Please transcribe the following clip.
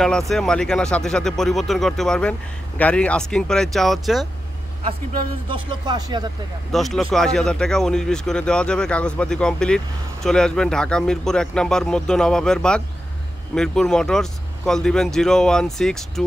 আছে, মালিকানার সাথে সাথে পরিবর্তন করতে পারবেন। গাড়ির আস্কিং প্রাইস চা হচ্ছে আস্কিং প্রাইস 10,80,000 টাকা। 10,80,000 টাকা, 19-20 করে দেওয়া যাবে, কাগজপাতি কমপ্লিট। চলে আসবেন ঢাকা মিরপুর 1 নম্বর মধ্য নবাবের বাগ, মিরপুর মোটরস। কল দিবেন 016।